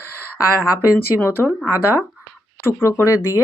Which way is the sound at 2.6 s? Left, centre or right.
Left.